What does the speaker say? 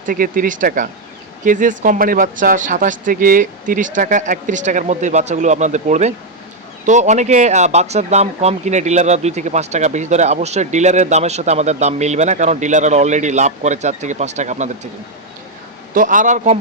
থেকে 30 টাকা। কেজিএস কোম্পানির বাচ্চা 27 থেকে 30 টাকা, 31 টাকার মধ্যে বাচ্চাগুলো আপনাদের পড়বে। তো অনেকে বাচ্চার দাম কম কিনে ডিলাররা 2 থেকে 5 টাকা বেশি ধরে। অবশ্যই ডিলারের দামের সাথে আমাদের দাম মিলবে না, কারণ ডিলাররা অলরেডি লাভ করে 4 থেকে 5 টাকা আপনাদের থেকে। তো আর আর।